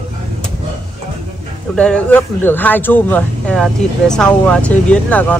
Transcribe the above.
Lúc đây ướp được hai chum rồi, thịt về sau chế biến là còn.